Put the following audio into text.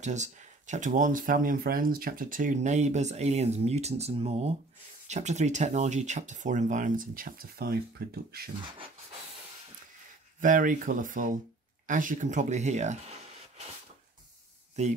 Chapter 1 is Family and Friends. Chapter 2, Neighbours, Aliens, Mutants and More. Chapter 3, Technology. Chapter 4, Environment. And Chapter 5, Production. Very colourful. As you can probably hear, the